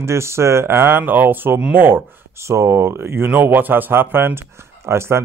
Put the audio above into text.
This and also more. So you know what has happened. Icelandic.